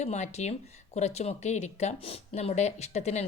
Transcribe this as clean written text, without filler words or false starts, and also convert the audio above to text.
മാറ്റിയും കുറച്ചുമൊക്കെ ഇരിക്കാം, നമ്മുടെ ഇഷ്ടത്തിനനുസരിച്ച്.